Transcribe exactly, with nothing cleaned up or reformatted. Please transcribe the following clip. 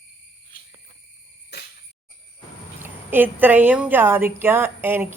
ഇത്രയും ജാതിക്ക എനിക്ക്.